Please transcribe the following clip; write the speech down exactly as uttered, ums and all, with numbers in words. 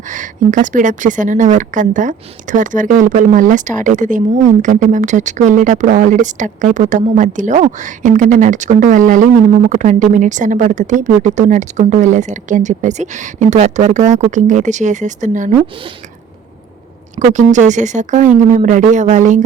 ఇంకా స్పీడప్ చేశాను నా వర్క్ అంతా. త్వర త్వరగా వెళ్ళిపోవాలి, మళ్ళీ స్టార్ట్ అవుతుందేమో. ఎందుకంటే మేము చర్చ్కి వెళ్ళేటప్పుడు ఆల్రెడీ స్టక్ అయిపోతాము మధ్యలో. ఎందుకంటే నడుచుకుంటూ వెళ్ళాలి, మినిమం ఒక ట్వంటీ మినిట్స్ అయినా పడుతుంది బ్యూటీతో నడుచుకుంటూ వెళ్ళేసరికి అని చెప్పేసి నేను త్వర త్వరగా కుకింగ్ అయితే చేసేస్తున్నాను. కుకింగ్ చేసేసాక ఇంక మేము రెడీ అవ్వాలి.